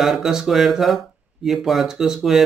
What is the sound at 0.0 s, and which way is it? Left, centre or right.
A man's voice, centre.